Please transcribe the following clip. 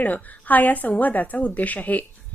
हा या संवादाचा उद्देश आहे.